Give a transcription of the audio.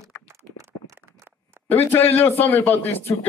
Let me tell you a little something about these two